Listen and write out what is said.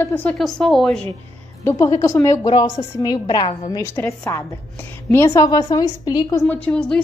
Da pessoa que eu sou hoje, do porquê que eu sou meio grossa, assim, meio brava, meio estressada. Minha salvação explica os motivos do